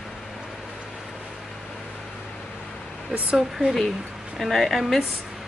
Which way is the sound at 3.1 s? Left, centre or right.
Right.